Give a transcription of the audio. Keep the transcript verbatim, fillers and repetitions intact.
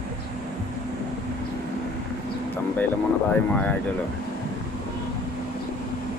Tambay lang muna tayo, mga idol, oh.